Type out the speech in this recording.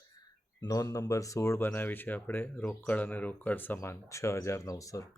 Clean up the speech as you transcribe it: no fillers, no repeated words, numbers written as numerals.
નોંધ નંબર 16 બનાવી છે આપણે, રોકડ અને રોકડ સમાન 6,900 રૂપિયા.